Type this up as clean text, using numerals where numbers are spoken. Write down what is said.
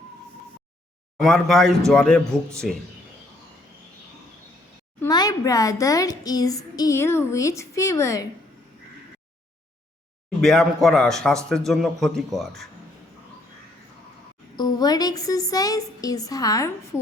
আমার ভাই জ্বরে ভুগছে। My brother is ill with fever. ব্যায়াম করা স্বাস্থ্যের জন্য ক্ষতিকর। Over exercise is harmful.